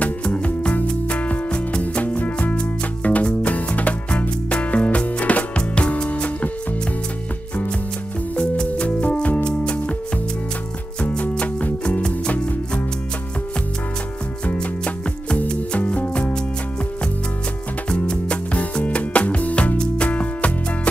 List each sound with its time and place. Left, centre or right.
1.1 s music: left
8.4 s music: left
11.1 s music: left
12.0 s music: left
15.8 s music: left
18.0 s music: left